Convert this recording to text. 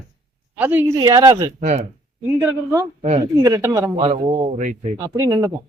அது இது ஏறாது. இங்க இருக்கிறதும் இங்க ரிட்டர்ன் வர முடியாது. ஓ, ரைட் ரைட். அப்படி நின்னுக்கும்.